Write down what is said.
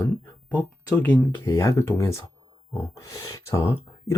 법적인 계약을 통해서 자,